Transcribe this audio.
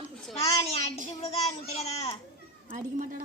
நீ அடிச்சு விடுக்கா, எனக்கு தெரியாதா? அடிக்க மாட்டாடா.